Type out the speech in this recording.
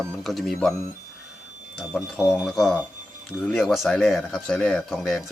มันก็จะมีบอล ทองแล้วก็หรือเรียกว่าสายแร่นะครับสายแร่ทองแดง